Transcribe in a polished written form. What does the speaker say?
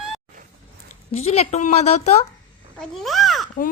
জুজুল, একটু উম্মা দাও তো।